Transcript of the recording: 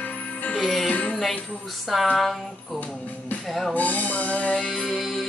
Đêm nay thu sang cùng theo mây.